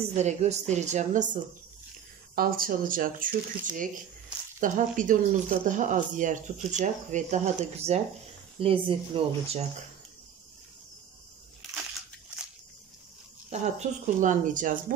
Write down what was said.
Sizlere göstereceğim nasıl alçalacak, çökecek, daha bidonumuzda daha az yer tutacak ve daha da güzel, lezzetli olacak. Daha tuz kullanmayacağız.